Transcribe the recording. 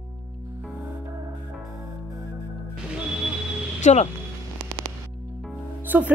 ᱪᱚᱞᱚ᱾ ᱥᱳ।